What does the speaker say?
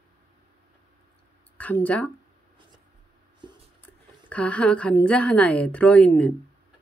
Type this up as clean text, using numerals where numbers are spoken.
감자 하나에 들어있는.